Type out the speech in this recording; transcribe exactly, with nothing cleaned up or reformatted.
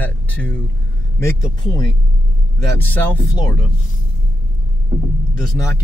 To make the point that South Florida does not